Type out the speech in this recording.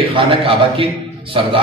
खाना काबा के सरदार।